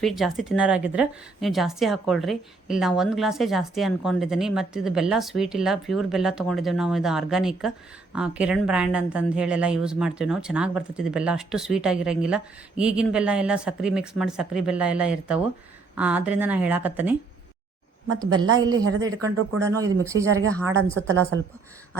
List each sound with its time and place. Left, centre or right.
0.0 s a woman's voice: centre
18.5 s speech: centre
21.1 s a woman's voice: right